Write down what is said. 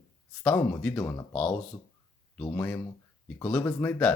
Ставимо відео на паузу, думаємо, і коли ви знайдете